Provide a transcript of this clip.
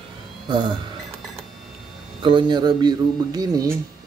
Nah, kalau nyala biru begini,